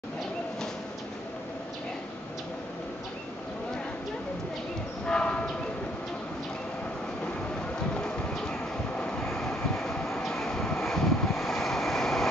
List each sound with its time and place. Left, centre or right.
5.0 s a sound: centre
7.9 s clip-clop: centre
9.0 s vehicle: centre
9.4 s vehicle: centre